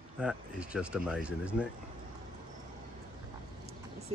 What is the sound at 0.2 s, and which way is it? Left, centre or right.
Speech, centre.